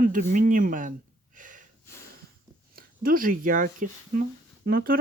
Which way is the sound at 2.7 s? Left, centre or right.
Right.